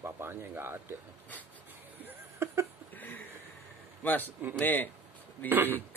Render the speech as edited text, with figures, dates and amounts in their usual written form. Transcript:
Bapaknya nggak ada. Mas, nih di.